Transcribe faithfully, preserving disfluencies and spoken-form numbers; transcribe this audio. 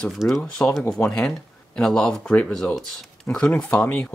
Of Ryu solving with one hand, and a lot of great results, including Fami, who